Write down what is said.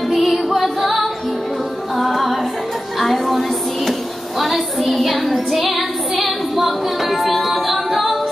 Be where the people are. I wanna see 'em dancing, walking around on those.